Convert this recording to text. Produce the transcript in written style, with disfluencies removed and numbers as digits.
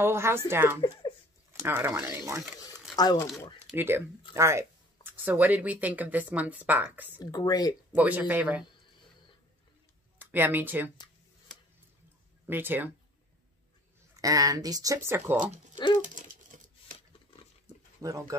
Whole house down. Oh, I don't want any more. I want more. You do. All right. So what did we think of this month's box? Great. What was your favorite? Yeah, me too. Me too. And these chips are cool. Little